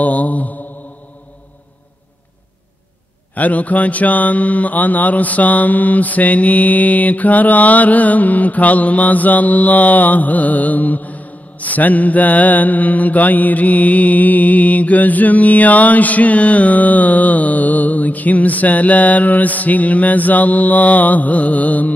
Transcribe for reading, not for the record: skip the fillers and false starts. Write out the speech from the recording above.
Her kaçan anarsam seni kararım kalmaz Allah'ım. Senden gayri gözüm yaşı kimseler silmez Allah'ım.